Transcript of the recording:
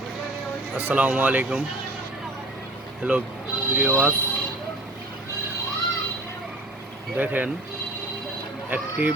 আসসালামু আলাইকুম, hello viewers, দেখেন একটি।